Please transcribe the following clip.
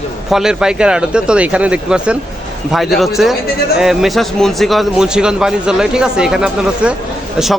ফলের পাইকার আড়তে। তো এখানে দেখতে পাচ্ছেন ভাইদের হচ্ছে মেসার্স মুন্সিগঞ্জ বাণিজ্যালয়, ঠিক আছে। এখানে আপনার হচ্ছে।